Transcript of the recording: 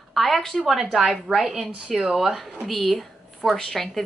I actually want to dive right into the For Strength of